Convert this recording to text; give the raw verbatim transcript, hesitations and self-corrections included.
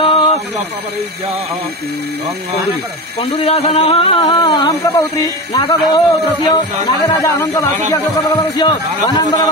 कण्डुरीदासनां पौत्री नागगोत्रस्य Nagraj Anant वासुक्य।